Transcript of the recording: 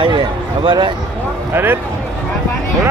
खबर है। अरे।